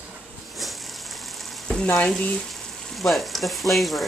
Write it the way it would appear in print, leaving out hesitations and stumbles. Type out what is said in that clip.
90, but the flavor.